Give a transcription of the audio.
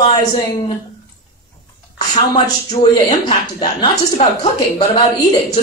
Realizing how much Julia impacted that, not just about cooking, but about eating.